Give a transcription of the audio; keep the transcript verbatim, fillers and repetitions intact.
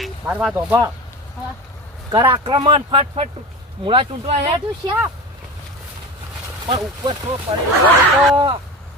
મારી વાત હોભળ. હા. કર આક્રમણ, ફટફટ મૂળા ચૂંટવા હેડ. બધું શાક. પણ ઉપર તો પડે તો.